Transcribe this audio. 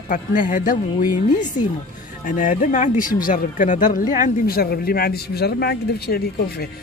قالتنا هذا buenísimo. أنا هذا ما عنديش مجرب، كنهضر اللي عندي مجرب، اللي ما عنديش مجرب ما نكذبش عليكم فيه.